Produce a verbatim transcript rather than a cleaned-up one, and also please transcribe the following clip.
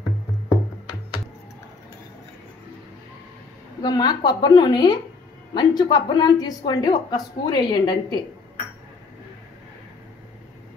ఇగమ్మా కొబ్బరి నూనె, మంచి కొబ్బరి నూనె తీసుకోండి, ఒక్క స్పూన్ వేయండి అంతే.